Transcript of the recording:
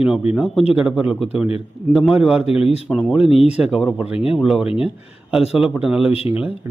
அப்படின்னா கொஞ்சம் கடப்பாரில் குத்த வேண்டியிருக்கு. இந்த மாதிரி வார்த்தைகளை யூஸ் பண்ணும்போது நீங்கள் ஈஸியாக கவரப்படுறீங்க, உள்ளே வரீங்க. அதில் சொல்லப்பட்ட நல்ல விஷயங்களை.